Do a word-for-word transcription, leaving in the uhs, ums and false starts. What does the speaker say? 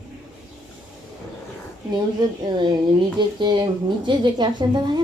নিউজের নিচের যে নিচে যে ক্যাপশনটা থাকে।